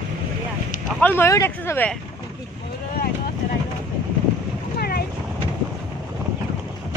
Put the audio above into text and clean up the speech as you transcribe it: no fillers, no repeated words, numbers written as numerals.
অকল ময়ূৰ দেখছে চবে।